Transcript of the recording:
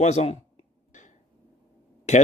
ans.